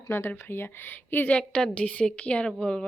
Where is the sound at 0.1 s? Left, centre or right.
Left.